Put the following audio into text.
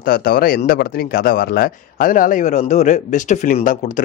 தவிர எந்த படத்துலையும் கதை வரல. அதனால இவர் வந்து ஒரு பெஸ்ட் ஃபிலிம் தான் கொடுத்துருக்காரு.